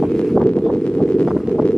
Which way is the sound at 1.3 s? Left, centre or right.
Centre.